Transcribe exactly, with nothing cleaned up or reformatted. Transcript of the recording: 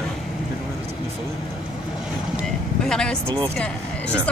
Nu gaan we er toch niet vol in? Nee, we gaan nog een stukje. Juist.